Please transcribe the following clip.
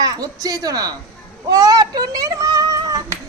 হচ্ছেই তো না। ও টুনির মা।